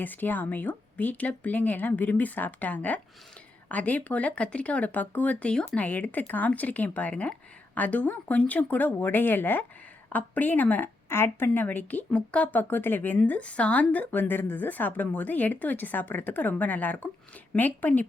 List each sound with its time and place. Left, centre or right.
0.0 s speech: centre